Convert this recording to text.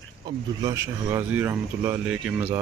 अब्दुल्ला शाह गाज़ी रहमतुल्लाह अलैह के मज़ार।